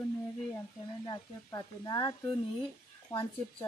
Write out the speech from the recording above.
Mary and family a kipat in a tuni One Chip.